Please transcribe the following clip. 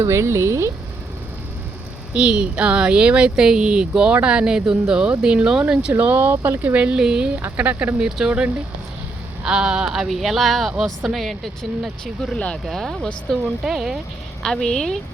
వెళ్ళి ఈ ఏవైతే ఈ గోడ అనేది ఉందో దీనిలో నుంచి లోపలికి వెళ్ళి అక్కడక్కడ మీరు చూడండి, అవి ఎలా వస్తున్నాయంటే చిన్న చిగురులాగా వస్తూ ఉంటే అవి.